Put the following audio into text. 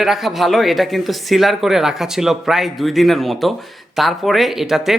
রাখা ভালো, এটা কিন্তু সিলার করে রাখা ছিল প্রায় 2 দিনের মতো। তারপরে এটাতে